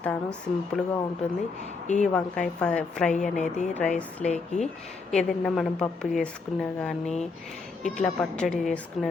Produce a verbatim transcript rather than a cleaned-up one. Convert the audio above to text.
తాను సింపుల్గా ఉంటుంది ఈ వంకాయ ఫ్రై అనేది. రైస్లేకి ఏదైనా మనం పప్పు చేసుకున్నా కానీ, ఇట్లా పచ్చడి చేసుకున్నా.